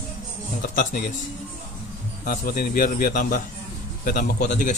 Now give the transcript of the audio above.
Yang kertas nih guys. Nah seperti ini biar tambah kuat aja guys.